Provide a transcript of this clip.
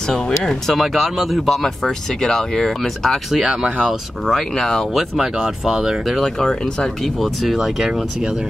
So weird. So my godmother who bought my first ticket out here is actually at my house right now with my godfather. They're like our inside people to like get everyone together.